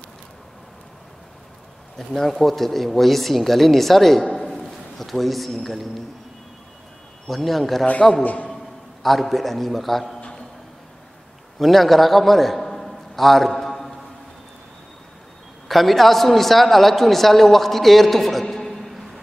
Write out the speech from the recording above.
Innaan koote wayii siin galini saree ati wayii siin galini. Wanni hangaraa qabu arbedhanii maqaan. Wanni hangaraa qabu mana arba. Ka midhaasuun isaa dhalachuun isaallee waqtii dheertuu fudhatu.